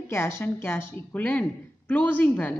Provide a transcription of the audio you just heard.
Cash and cash equivalent closing balance.